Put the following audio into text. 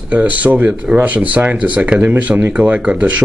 Soviet Russian scientist, academician Nikolai Kardashev.